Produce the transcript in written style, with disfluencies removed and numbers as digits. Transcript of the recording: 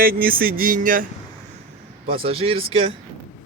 Переднє сидіння, пасажирське.